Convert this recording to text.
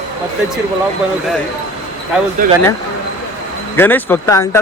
पद्धतशीर ब्लॉग बनवतोय. काय बोलतोय गण्या? गणेश फक्त अंगठा.